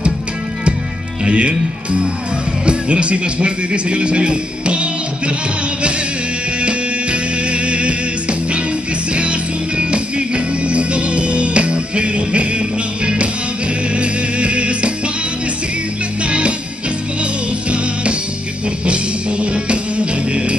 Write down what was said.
Ayer. Ahora sí, más fuerte, dice, yo les ayudo. Otra vez, aunque sea solo un minuto, quiero verla otra vez, para decirle tantas cosas que por tonto callé.